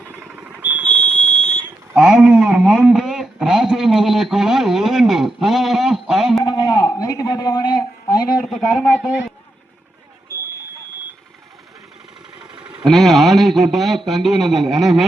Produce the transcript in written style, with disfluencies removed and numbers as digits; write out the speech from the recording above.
Aviyur 3, ராஜை Muthalaikulam 2. Wait போட்டுக்கோங்கண்ணே. அதனை அடுத்து கருமாத்தூர். அண்ணே ஆணைக்கூட்டம் தண்டியனதல். அண்ணே.